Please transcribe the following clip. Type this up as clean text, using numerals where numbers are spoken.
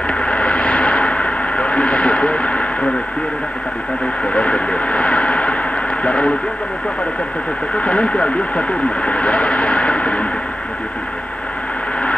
2 meses después, Robespierre era decapitado por orden de otro. La revolución comenzó a parecerse sospechosamente al dios Saturno, que devoraba constantemente a sus propios hijos.